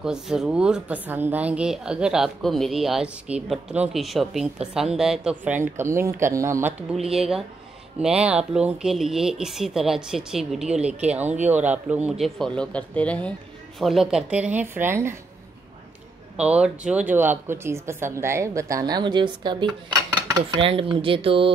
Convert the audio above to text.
को ज़रूर पसंद आएंगे। अगर आपको मेरी आज की बर्तनों की शॉपिंग पसंद आए तो फ्रेंड कमेंट करना मत भूलिएगा। मैं आप लोगों के लिए इसी तरह अच्छी अच्छी वीडियो लेके आऊँगी और आप लोग मुझे फॉलो करते रहें फ्रेंड। और जो जो आपको चीज़ पसंद आए बताना मुझे उसका भी। तो फ्रेंड मुझे तो।